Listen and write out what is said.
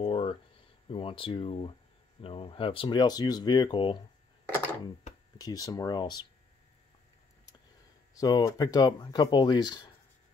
Or we want to, have somebody else use the vehicle and the keys somewhere else. So I picked up a couple of these.